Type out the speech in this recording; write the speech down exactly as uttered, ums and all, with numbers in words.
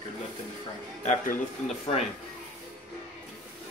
After lifting the frame. After lifting the frame.